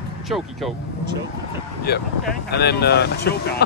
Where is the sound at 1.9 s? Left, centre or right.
Left.